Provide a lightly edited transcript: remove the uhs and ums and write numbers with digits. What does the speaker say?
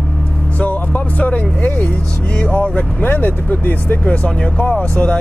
So above certain age, you are recommended to put these stickers on your car so that